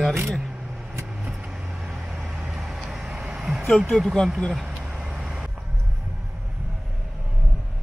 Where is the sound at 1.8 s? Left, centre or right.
Centre.